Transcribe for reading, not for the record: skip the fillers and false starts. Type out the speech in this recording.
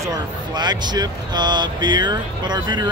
Our flagship beer, but our Voodoo.